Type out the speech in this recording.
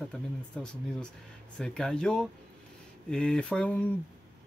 También en Estados Unidos se cayó. Fue un